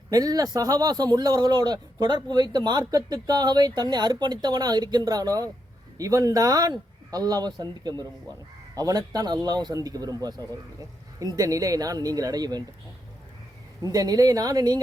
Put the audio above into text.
நல்ல சகவாசம் உள்ளவர்களோடு தொடர்பு வைத்து மார்க்கத்துக்காகவே தன்னை அர்ப்பணித்தவனாக இருக்கின்றானோ, இவன்தான் அல்லாஹ்வை சந்திக்க விரும்புவான். அவனைத்தான் அல்லாஹ்வும் சந்திக்க விரும்புவான். சகோதரர்களே, இந்த நிலையை நான் நீங்கள் அடைய வேண்டும். இந்த நிலையை நான் நீங்கள்.